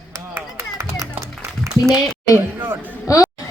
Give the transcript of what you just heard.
പിന്നെ.